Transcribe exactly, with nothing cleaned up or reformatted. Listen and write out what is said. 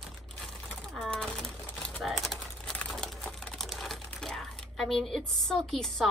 Um, but yeah, I mean, it's silky soft.